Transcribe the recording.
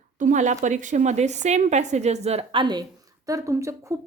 तुम्हाला परीक्षेमध्ये same passages जर आले तर तुमचे खूप.